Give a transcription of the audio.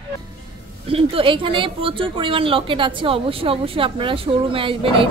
তো এখানে প্রচুর পরিমাণ লকেট আছে, অবশ্যই অবশ্যই আপনারা শোরুমে আসবেন। এই।